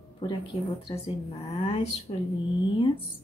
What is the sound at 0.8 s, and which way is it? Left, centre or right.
Speech, left.